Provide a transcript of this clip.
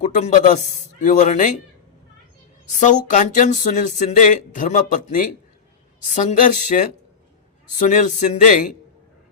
ಕುಟುಂಬದ ವಿವರಣೆ. ಸೌ ಕಾಂಚನ್ ಸುನಿಲ್ ಸಿಂಧೆ ಧರ್ಮಪತ್ನಿ, ಸಂಘರ್ಷ ಸುನಿಲ್ ಸಿಂಧೆ.